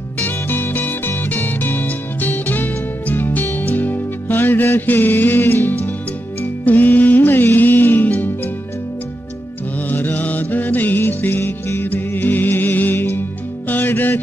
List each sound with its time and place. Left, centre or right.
0.2 s music: left
9.8 s music: left